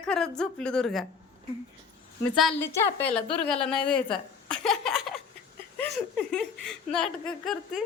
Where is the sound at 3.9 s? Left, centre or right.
Centre.